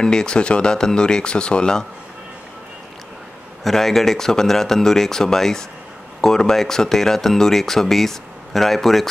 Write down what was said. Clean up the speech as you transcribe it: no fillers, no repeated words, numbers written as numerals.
Mandi 114, tandoori 116, Raigarh 115, tandoori 122, Korba 113, tandoori 120, Raipur.